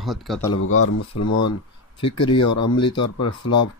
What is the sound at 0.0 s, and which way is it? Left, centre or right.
Speech, centre.